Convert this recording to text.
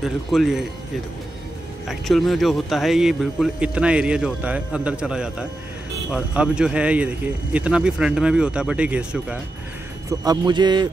बिल्कुल ये देखो, एक्चुअल में जो होता है ये बिल्कुल इतना एरिया जो होता है अंदर चला जाता है, और अब जो है ये देखिए इतना भी फ्रंट में भी होता है, बट ये घिस चुका है। तो अब मुझे